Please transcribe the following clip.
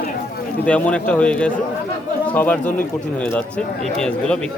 কিন্তু এমন একটা হয়ে গেছে সবার জন্যই কঠিন হয়ে যাচ্ছে এই পেঁয়াজগুলো বিক্রি।